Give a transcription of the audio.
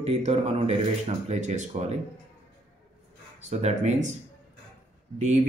టీతో మనం derivation apply చేసుకోవాలి. So that means dv.